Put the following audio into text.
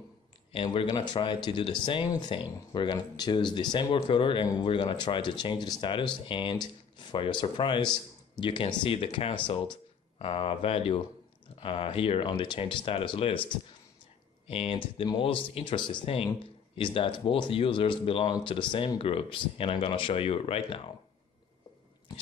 And we're gonna try to do the same thing. We're gonna choose the same work order and we're gonna try to change the status. And for your surprise, you can see the canceled value here on the change status list. And the most interesting thing is that both users belong to the same groups, and I'm gonna show you right now.